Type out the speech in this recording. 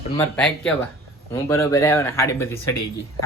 પણ મારા ભાઈ કેવા, હું બરોબર આવ્યો ને હાડી બધી સડી ગઈ.